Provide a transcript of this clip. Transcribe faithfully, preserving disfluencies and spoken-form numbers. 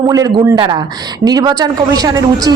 তৃণমূলের গুন্ডারা। নির্বাচন কমিশনের উচিত।